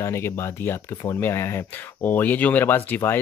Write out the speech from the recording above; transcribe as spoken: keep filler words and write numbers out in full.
आने के बाद ही आपके फ़ोन में आया है। और ये जो मेरे पास डिवाइस।